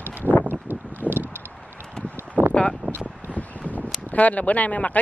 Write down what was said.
Đó. Hên là bữa nay mẹ mặc.